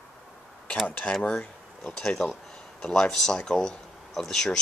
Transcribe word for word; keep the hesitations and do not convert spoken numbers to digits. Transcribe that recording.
Count timer, it'll tell you the, the life cycle of the shear.